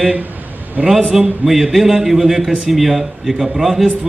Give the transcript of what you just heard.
Разом ми єдина і велика сім'я, яка прагне створити.